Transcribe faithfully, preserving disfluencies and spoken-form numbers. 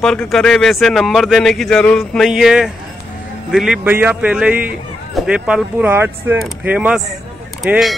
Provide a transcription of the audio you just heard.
संपर्क करें, वैसे नंबर देने की ज़रूरत नहीं है। दिलीप भैया पहले ही देपालपुर हाट से फेमस है।